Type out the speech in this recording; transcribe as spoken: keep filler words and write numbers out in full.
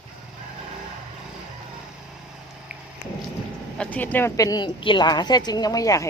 อาทิตย์นี้มันเป็นกีฬาแท้จริงยังไม่อยากให้